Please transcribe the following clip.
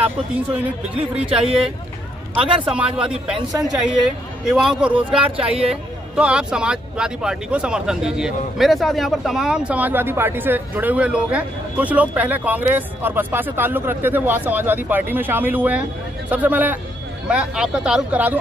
आपको 300 यूनिट बिजली फ्री चाहिए, अगर समाजवादी पेंशन चाहिए, युवाओं को रोजगार चाहिए, तो आप समाजवादी पार्टी को समर्थन दीजिए। मेरे साथ यहाँ पर तमाम समाजवादी पार्टी से जुड़े हुए लोग हैं। कुछ लोग पहले कांग्रेस और बसपा से ताल्लुक़ रखते थे, वो आज समाजवादी पार्टी में शामिल हुए हैं। सबसे पहले मैं आपका तारुफ करा दूं।